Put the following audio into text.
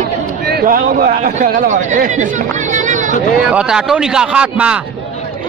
او تا ټونی کا خاتمه.